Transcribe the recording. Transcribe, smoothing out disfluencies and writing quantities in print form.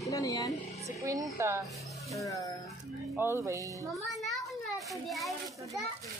Ilan yan? 50. Always. Mama, na ako na ito di ay isda.